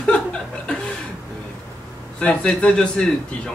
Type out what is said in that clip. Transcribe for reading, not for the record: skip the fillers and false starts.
对，所以这就是体雄。